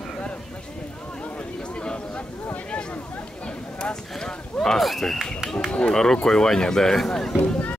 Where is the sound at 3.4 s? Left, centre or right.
Left.